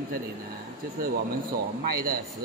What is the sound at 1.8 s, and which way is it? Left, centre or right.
Speech, right.